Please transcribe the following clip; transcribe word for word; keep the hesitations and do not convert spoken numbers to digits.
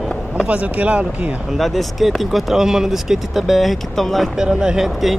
Vamos fazer o que lá, Luquinha? Andar de skate, encontrar os manos do Skate T B R que estão lá esperando a gente, que a gente